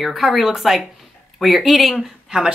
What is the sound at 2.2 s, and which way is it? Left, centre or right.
Speech, centre.